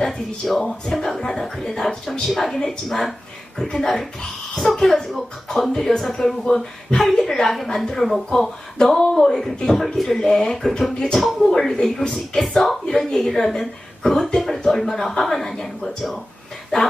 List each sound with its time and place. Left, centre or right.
0.0 s speech: centre
2.5 s a woman's voice: centre
2.9 s speech: centre
5.7 s speech: centre
11.1 s speech: centre